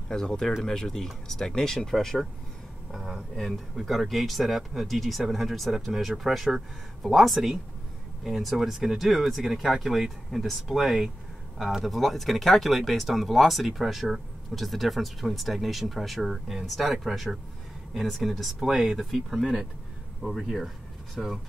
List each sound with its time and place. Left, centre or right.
0.1 s speech: centre